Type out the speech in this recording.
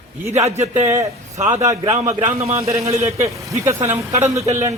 ഈ രാജ്യത്തെ സാധാ ഗ്രാമാന്തരങ്ങളിലേക്ക് വികസനം കടന്നു ചെല്ലേണ്ട.